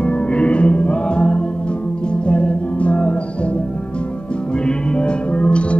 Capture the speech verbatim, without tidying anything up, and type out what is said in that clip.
You try to tell myself we never.